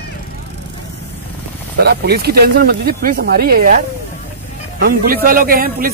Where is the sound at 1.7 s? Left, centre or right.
Right.